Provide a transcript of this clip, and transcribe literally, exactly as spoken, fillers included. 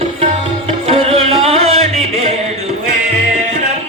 ಉರುಳಾಡಿ ಬೇಡುವೆ.